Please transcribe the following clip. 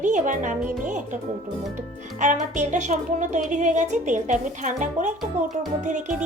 এবার নামিয়ে নিয়ে একটা কৌটোর মধ্যে। আর আমার তেলটা সম্পূর্ণ তৈরি হয়ে গেছে। তেলটা আমি ঠান্ডা করে একটা কৌটোর মধ্যে রেখে।